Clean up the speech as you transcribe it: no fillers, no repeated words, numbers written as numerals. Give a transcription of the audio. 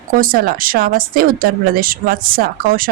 Kosala Shravasti Uttar Pradesh. Vatsa.